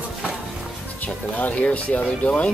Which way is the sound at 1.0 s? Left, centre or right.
Left.